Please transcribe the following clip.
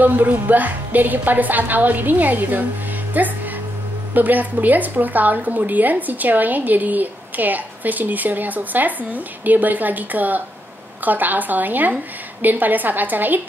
Berubah dari pada saat awal dirinya gitu. Terus beberapa kemudian, 10 tahun kemudian, si ceweknya jadi kayak fashion designer yang sukses. Dia balik lagi ke kota asalnya dan pada saat acara itu.